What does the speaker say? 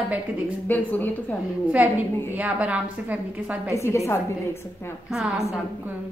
बैठ के देख सकते हैं। बिल्कुल, ये तो फैमिली मूवी है, आप आराम से फैमिली के साथ बैठ किसी के साथ भी देख सकते हैं आप। हाँ बिल्कुल।